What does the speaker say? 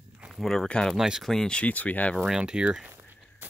Whatever kind of nice clean sheets we have around here.